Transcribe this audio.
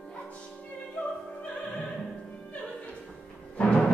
Fetch me your friend. Where is it?